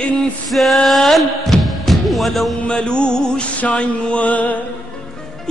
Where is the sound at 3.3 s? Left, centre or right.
Left.